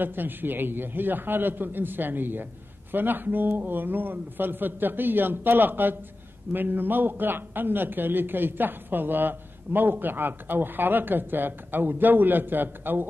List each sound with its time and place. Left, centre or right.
0.0 s a man's voice: right